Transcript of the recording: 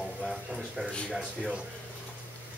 Left. How much better do you guys feel?